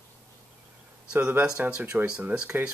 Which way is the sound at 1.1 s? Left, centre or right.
Right.